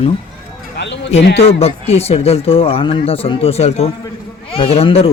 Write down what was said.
ఎంతో భక్తి శ్రద్ధలతో, ఆనంద సంతోషాలతో ప్రజలందరూ.